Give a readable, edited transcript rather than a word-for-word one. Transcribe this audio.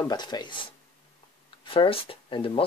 Combat phase. First and the most